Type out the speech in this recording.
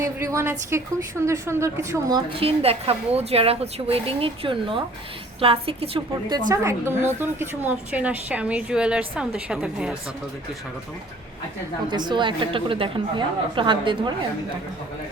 Everyone, আজকে খুব সুন্দর সুন্দর কিছু মপ চেইন দেখাবো। যারা হচ্ছে ওয়েডিং এর জন্য ক্লাসিক কিছু পড়তে চান, একদম নতুন কিছু মপ চেইন আসছে আমির জুয়েলার্স। আমাদের সাথে ভাইয়া আছে। আপনাদেরকে স্বাগতম। ওকে, সো একটা একটা করে দেখান ভাইয়া, একটু হাত দিয়ে ধরে দেখান।